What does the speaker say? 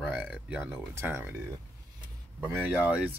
Right, y'all know what time it is. But man, y'all, it's